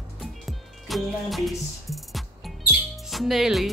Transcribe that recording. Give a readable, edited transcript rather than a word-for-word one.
Glambies. Snaily.